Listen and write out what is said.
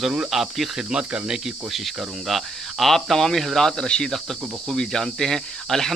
ज़रूर आपकी खिदमत करने की कोशिश करूँगा। आप तमामी हज़रात रशीद अख्तर को बखूबी जानते हैं।